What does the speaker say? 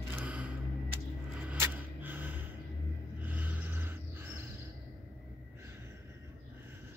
(no speech)